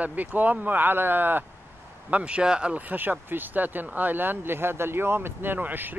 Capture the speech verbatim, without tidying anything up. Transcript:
بكم على ممشى الخشب في ستاتن آيلاند لهذا اليوم اثنين وعشرين.